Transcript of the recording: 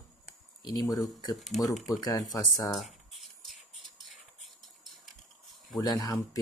Ini merupakan fasa bulan hampir.